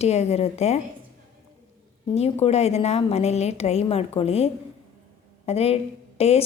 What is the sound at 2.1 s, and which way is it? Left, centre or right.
A woman's voice, left.